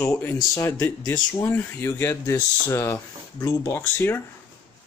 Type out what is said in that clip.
So inside this one you get this blue box here.